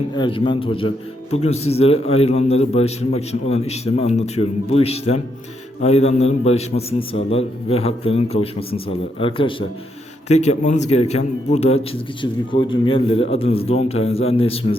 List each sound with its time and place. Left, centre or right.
0.2 s a man's voice: left